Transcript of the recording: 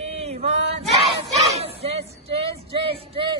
Want justice, justice, justice.